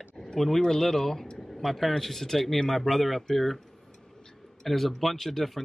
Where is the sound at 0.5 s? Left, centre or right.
Centre.